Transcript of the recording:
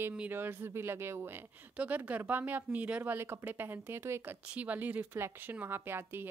Mirrors भी लगे हुए हैं। तो अगर गरबा में आप मिरर वाले कपड़े पहनते हैं तो एक अच्छी वाली रिफ्लेक्शन वहाँ पे आती है।